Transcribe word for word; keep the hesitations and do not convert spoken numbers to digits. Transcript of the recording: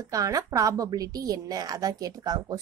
Probability என்ன, அதான் கேட்டிருக்காங்க.